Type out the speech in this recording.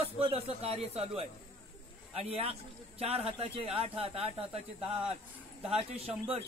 पद असं कार्य चालू आहे. आणि या 4 हाताचे 8 हात, 8 हाताचे 10 हात, 10चे 100.